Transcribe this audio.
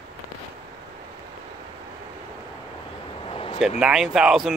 It's got 9,000